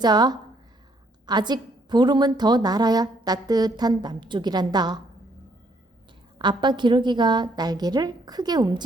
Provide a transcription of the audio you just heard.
자, 아직 보름은 더 날아야 따뜻한 남쪽이란다. 아빠 기러기가 날개를 크게 움직였다.